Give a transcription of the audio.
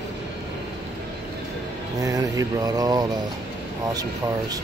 And he brought all the awesome cars.